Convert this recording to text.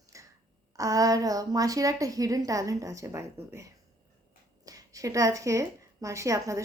আর মাসির একটা hidden talent আছে by the way, সেটা আজকে মাসি আপনাদের।